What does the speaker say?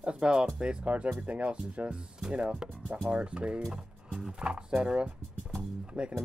That's about all the face cards. Everything else is just, you know, the heart, spade, etc. Making a